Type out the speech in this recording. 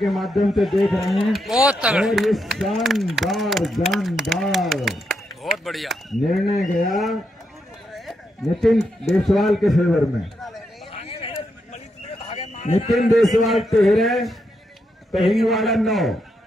के माध्यम से देख रहे हैं। बहुत तगड़ा। और ये शानदार जानदार बहुत बढ़िया निर्णय गया नितिन देसवाल के फेवर में। नितिन देसवाल 13, तो हिंगवाड़ा 9।